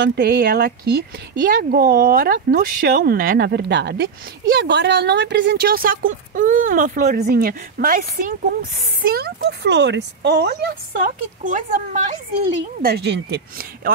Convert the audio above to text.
Plantei ela aqui e agora no chão, né, na verdade. E agora ela não me presenteou só com uma florzinha, mas sim com 5 flores. Olha só que coisa mais linda, gente.